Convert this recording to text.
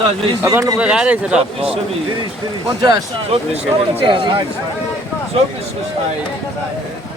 50। 2460।